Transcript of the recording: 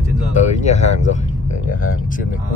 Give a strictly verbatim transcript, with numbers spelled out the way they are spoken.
Tới nhà hàng rồi, nhà hàng chuyên về.